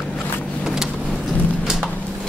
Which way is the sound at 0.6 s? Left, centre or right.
Centre.